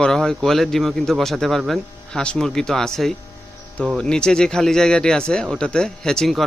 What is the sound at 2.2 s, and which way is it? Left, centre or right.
A man's voice, centre.